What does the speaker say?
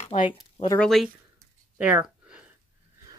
Like, literally, there.